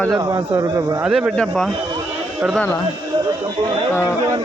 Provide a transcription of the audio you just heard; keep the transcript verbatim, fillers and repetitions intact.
हजार पाँच सौ రూపాయలు అదే పెట్టినప్ప పెడతానా?